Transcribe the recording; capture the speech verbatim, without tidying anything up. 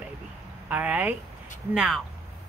Baby. All right? Now,